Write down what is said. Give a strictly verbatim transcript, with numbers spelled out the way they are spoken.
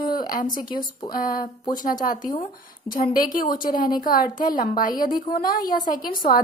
MCQs पूछना चाहती हूँ। झंडे के ऊंचे रहने का अर्थ है लंबाई अधिक होना या सेकंड स्वाद।